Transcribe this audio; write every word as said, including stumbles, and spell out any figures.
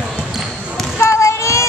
Let's go, ladies.